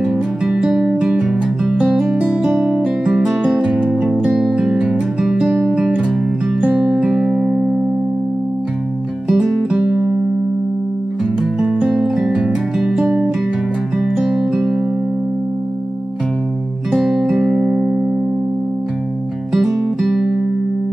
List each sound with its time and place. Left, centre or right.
0.0 s music: centre
5.5 s music: centre
5.8 s music: centre
9.3 s music: centre
11.6 s music: centre
14.1 s music: centre
16.9 s music: centre
19.5 s music: centre